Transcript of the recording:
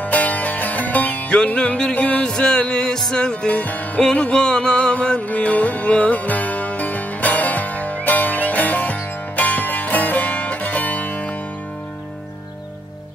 Gönlüm bir güzeli sevdi, onu bana vermiyorlar.